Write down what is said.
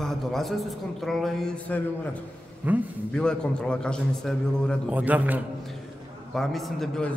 Pa dolazili su iz kontrole i sve je bilo u redu. Bila je kontrola, kažem, i sve je bilo u redu. Odakle? Pa mislim da je bila iz